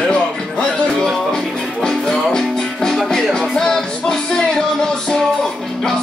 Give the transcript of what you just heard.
Nac Poseidon osud.